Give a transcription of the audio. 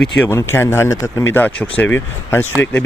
Bitiyor bunun. Kendi haline takılmayı daha çok seviyor. Hani sürekli.